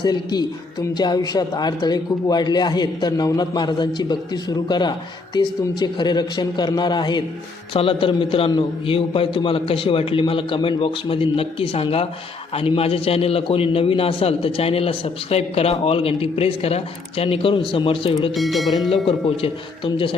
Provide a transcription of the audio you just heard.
असेल की तुमच्या आयुष्यात अडथळे खूप वाढले आहेत, तर नवनाथ महाराजांची भक्ती सुरू करा, तेच तुमचे खरे रक्षण करणार आहेत. चला तर मित्रांनो, हे उपाय तुम्हाला कसे वाटले मला कमेंट बॉक्समध्ये नक्की सांगा. आणि माझ्या चॅनलला कोणी नवीन असाल तर चॅनलला सबस्क्राईब करा, ऑल घंटी प्रेस करा, जेणेकरून समोरचा व्हिडिओ तुमच्यापर्यंत लवकर पोहोचेल. तुमच्यासाठी.